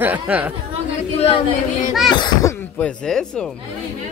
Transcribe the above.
Pues eso.